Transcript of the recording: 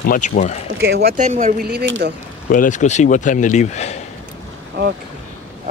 Much more. Okay, what time are we leaving though? Well, let's go see what time they leave. Okay.